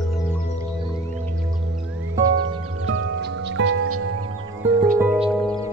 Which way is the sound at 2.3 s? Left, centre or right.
Right.